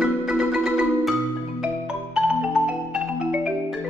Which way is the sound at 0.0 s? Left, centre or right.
Centre.